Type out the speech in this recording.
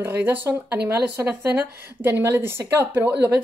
En realidad son animales, son escenas de animales disecados, pero lo ves.